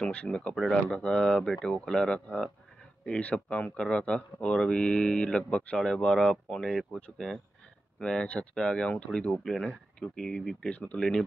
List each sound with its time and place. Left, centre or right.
0.0 s speech: left
0.6 s speech: centre
0.9 s speech: left
8.0 s speech: centre
9.4 s speech: centre
10.7 s speech: left